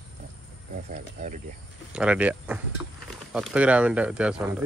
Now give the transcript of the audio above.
മസാല റെഡിയാ. റെഡിയാ. 10 ഗ്രാമിന്റെ വ്യത്യാസമുണ്ട്.